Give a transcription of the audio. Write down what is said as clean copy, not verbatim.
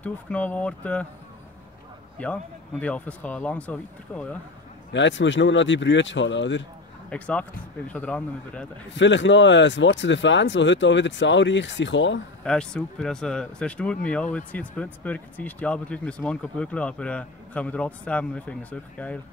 Aufgenommen worden. Ja, und ich hoffe, es kann langsam weitergehen. Ja. Ja, jetzt musst du nur noch die Brüder holen, oder? Exakt, bin ich schon dran am Überreden. Vielleicht noch ein Wort zu den Fans, die heute auch wieder zahlreich sind gekommen. Ja, ist super. Also, es erstaunt mich auch jetzt hier in Bützberg, Dienstagabend, die Leute müssen morgen bügeln, aber kommen trotzdem. Wir finden es wirklich geil.